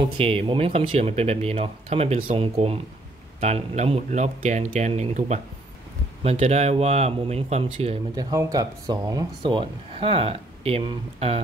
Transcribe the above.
โอเคโมเมนต์ความเฉื่อยมันเป็นแบบนี้เนาะถ้ามันเป็นทรงกลม ตันแล้วหมุนรอบแกนแกนหนึ่งถูกปะ มันจะได้ว่าโมเมนต์ความเฉื่อยมันจะเท่ากับ2ส่วน5 mr.